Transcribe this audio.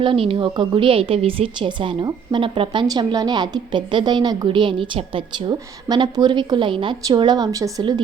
నేను ఒక గుడి అయితే విజిట్ చేశాను. మన ప్రపంచంలోనే అతి పెద్దదైన గుడి అని చెప్పచ్చు. మన పూర్వీకులైన చోళ వంశస్థులు.